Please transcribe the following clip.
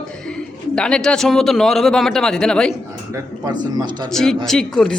ডানেরটা সম্ভবত নর হবে, বামেরটা মাদি, তাই না ভাই? 100% মাস্টার। চিক চিক করে।